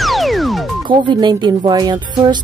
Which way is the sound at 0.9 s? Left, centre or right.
Centre.